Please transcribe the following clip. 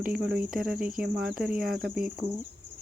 ನುಡಿಗಳು ಇತರರಿಗೆ ಮಾದರಿಯಾಗಬೇಕು.